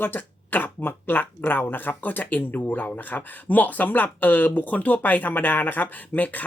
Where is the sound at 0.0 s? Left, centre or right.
Left.